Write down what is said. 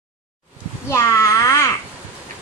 Dạ.